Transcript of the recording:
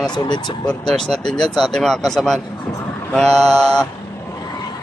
Solid supporters natin dyan, sa ating mga kasamaan. Mga